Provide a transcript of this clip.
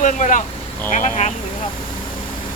บิ่งไปแล้ว อ๋อ กำลังหามืออยู่ครับ